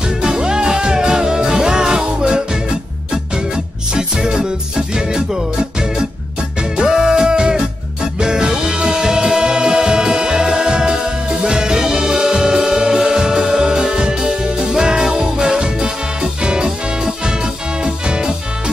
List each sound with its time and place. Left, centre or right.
0.2 s music: right
3.9 s music: right